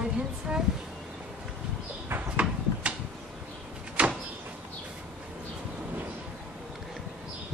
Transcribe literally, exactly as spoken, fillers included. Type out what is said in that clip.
Right hand side.